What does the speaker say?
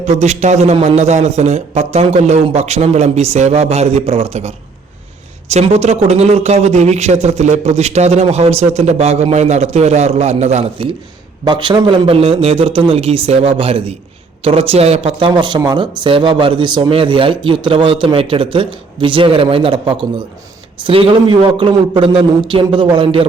പ്രതിഷ്ഠാദിനം അന്നദാനത്തിന് 10-ാം കൊല്ലവും ഭക്ഷണം വിളമ്പി സേവാഭാരതി പ്രവർത്തകർ. ചെമ്പുത്ര കൊടുങ്ങല്ലൂർക്കാവ് ദേവീക്ഷേത്രത്തിലെ പ്രതിഷ്ഠാദിന മഹോത്സവത്തിന്റെ ഭാഗമായി നടത്തിവരാറുള്ള അന്നദാനത്തിൽ ഭക്ഷണം വിളമ്പലിന് നേതൃത്വം നൽകി സേവാഭാരതി. തുടർച്ചയായ 10-ാം വർഷമാണ് സേവാഭാരതി സ്വമേധയായി ഈ ഉത്തരവാദിത്വം ഏറ്റെടുത്ത് വിജയകരമായി നടപ്പാക്കുന്നത്. സ്ത്രീകളും യുവാക്കളും ഉൾപ്പെടുന്ന 180 വളണ്ടിയർ.